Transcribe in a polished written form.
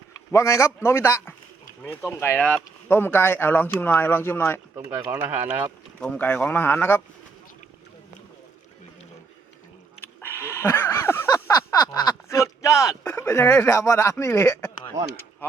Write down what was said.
ว่าไงครับโนบิตะ มีต้มไก่นะครับ ต้มไก่เอาลองชิมหน่อยลองชิมหน่อย ต้มไก่ของทหารนะครับ ต้มไก่ของทหารนะครับ สุดยอด เป็นยังไงแซ่บบ่ดามนี่เลย ฮ้อน